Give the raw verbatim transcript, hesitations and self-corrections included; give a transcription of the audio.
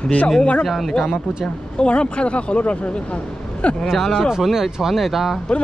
你我晚上你干嘛不加？我晚上拍了他好多照片，没他。加了存的传的他。我。